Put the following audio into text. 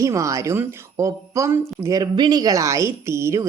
മാരും ഒപ്പം ഗർഭിണികളായി തീരുക.